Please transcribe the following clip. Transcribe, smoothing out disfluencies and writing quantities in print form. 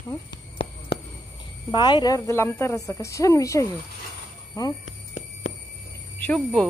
भायर अर्द लांबतर आसा कशन विशय. शुभ.